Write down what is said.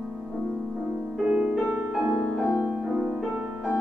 (no speech)